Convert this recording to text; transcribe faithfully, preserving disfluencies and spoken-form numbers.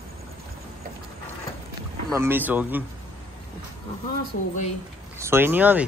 Mummy सो गई। कहाँ सो गई? सोई नहीं अभी।